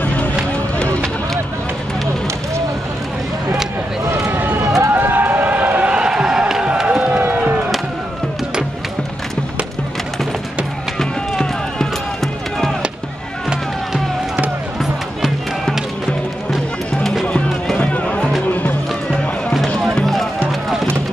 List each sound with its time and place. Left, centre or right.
0.0 s run: left
4.0 s a sound: right
4.6 s run: right
4.9 s a sound: right
7.2 s music: right
11.0 s run: centre
13.5 s music: centre
17.7 s music: left